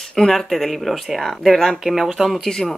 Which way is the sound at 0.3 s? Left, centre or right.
Centre.